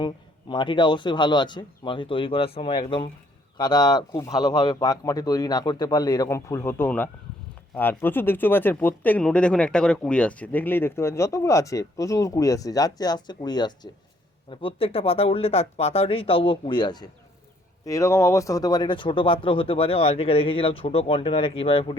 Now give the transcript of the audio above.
মাটিটা অবশ্যই ভালো আছে। মাটি তৈরি করার সময় একদম কাদা খুব ভালোভাবে পাক মাটি তৈরি না করতে পারলে এরকম ফুল হতোও না। আর প্রচুর দেখতে পাচ্ছেন প্রত্যেক নোটে দেখুন একটা করে কুড়ি আসছে, দেখলেই দেখতে পাচ্ছেন যতগুলো আছে প্রচুর কুড়ি আসছে, যাচ্ছে আসছে কুড়ি আসছে, মানে প্রত্যেকটা পাতা উঠলে তার পাতা নেই তাও কুড়ি আছে। তো এরকম অবস্থা হতে পারে, এটা ছোটো পাত্র হতে পারে। আজকে দেখেছিলাম ছোটো কন্টেনারে কীভাবে ফুটিয়ে।